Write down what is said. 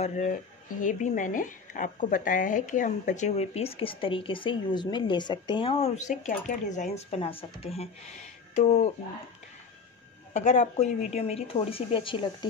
और ये भी मैंने आपको बताया है कि हम बचे हुए पीस किस तरीके से यूज़ में ले सकते हैं और उससे क्या क्या डिज़ाइंस बना सकते हैं। तो अगर आपको ये वीडियो मेरी थोड़ी सी भी अच्छी लगती